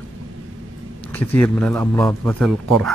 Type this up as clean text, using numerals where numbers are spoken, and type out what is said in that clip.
كثير من الأمراض مثل القرحة.